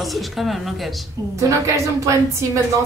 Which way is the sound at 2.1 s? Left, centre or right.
Right.